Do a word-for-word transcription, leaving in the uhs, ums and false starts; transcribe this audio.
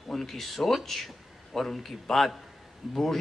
उनकी सोच और उनकी बात बूढ़ी।